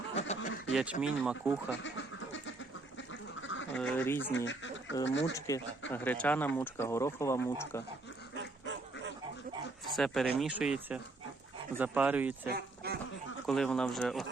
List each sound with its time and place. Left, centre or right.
0.2 s a sound: left
0.7 s speech: centre
3.1 s duck: left
3.8 s speech: centre
4.4 s speech: left
5.9 s speech: centre
8.4 s dog: right
9.9 s speech: centre
12.5 s a sound: right
13.5 s speech: centre